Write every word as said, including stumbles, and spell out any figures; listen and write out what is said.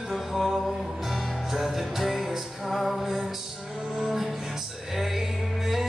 The hope that the day is coming soon. Say amen.